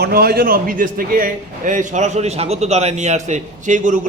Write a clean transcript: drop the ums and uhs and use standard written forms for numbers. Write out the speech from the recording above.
মনে হয় যেন বিদেশ থেকে সরাসরি স্বাগত জানায় নিয়ে আসছে সেই গরুগুলো।